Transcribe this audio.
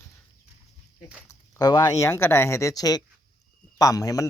ข้อยว่าอิหยังก็ได้ให้แต่เช็คปั๊มให้มัน